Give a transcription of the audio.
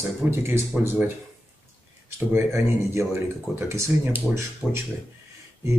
Прутики использовать, чтобы они не делали какое-то окисление почвы и